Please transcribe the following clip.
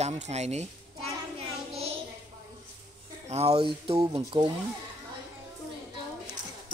ចាំថ្ងៃនេះ ឲ្យទូលបង្គំ។